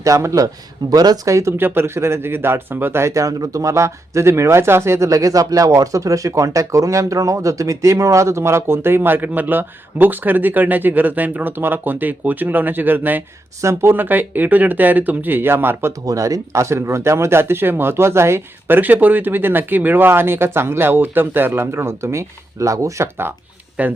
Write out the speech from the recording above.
त्यामधलं बरंच काही तुमच्या परीक्षेला येण्याची दाट संभवत आहे. त्यानंतर तुम्हाला जर ते मिळवायचं असेल तर लगेच आपल्या व्हॉट्सअप सरशी कॉन्टॅक्ट करून घ्या मित्रांनो. जर तुम्ही ते मिळवला तर तुम्हाला कोणत्याही मार्केटमधलं बुक्स खरेदी करण्याची गरज नाही मित्रांनो, तुम्हाला कोणत्याही कोचिंग लावण्याची गरज नाही. संपूर्ण काही A to Z तयारी तुमची यामार्फत होणारी असेल मित्रांनो. त्यामुळे ते अतिशय महत्त्वाचं आहे. परीक्षेपूर्वी तुम्ही ते नक्की मिळवा आणि एका चांगल्या व उत्तम तयारीला मित्रांनो तुम्ही लागू शकता. त्यानंतर.